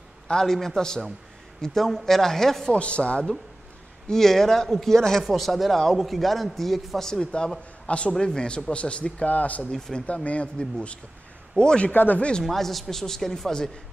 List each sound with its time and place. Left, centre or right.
0.3 s a man's voice: centre
2.7 s speech: left
4.1 s a man's voice: centre; by 9.7 s left
9.7 s a man's voice: centre
10.0 s speech: left
11.9 s speech: left
12.2 s speech: centre
12.4 s a man's voice: centre